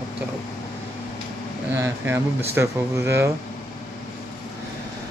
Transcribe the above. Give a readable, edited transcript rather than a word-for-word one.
Up top. Yeah, I moved the stuff over there.